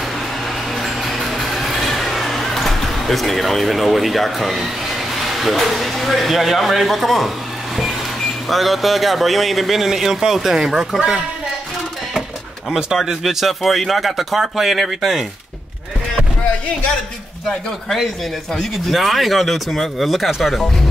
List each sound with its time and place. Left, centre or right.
0.7 s vehicle: centre
5.2 s speech: centre
12.6 s speech: centre
17.5 s speech: centre